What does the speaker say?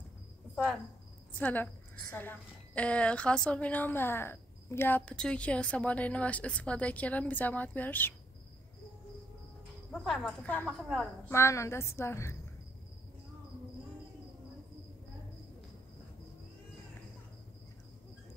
بفرما. سلام. سلام. خواستم ببینم یه پتویی که سبانه اینو باش استفاده کردم، بی زحمت بیارش. بفرما، بفرما، خب میارمش. ممنون، دست درد.